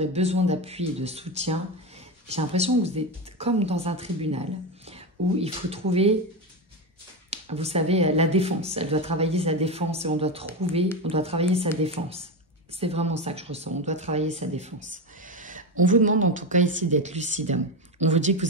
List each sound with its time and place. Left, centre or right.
0.0 s speech: centre
7.2 s speech: centre
14.8 s a sound: right
15.8 s speech: right